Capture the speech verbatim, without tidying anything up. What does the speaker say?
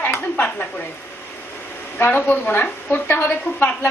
একদম পাতলা করে, গাঢ় করবো না, কোটটা হবে খুব পাতলা।